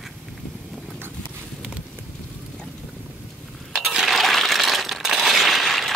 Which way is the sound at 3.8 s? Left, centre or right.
Centre.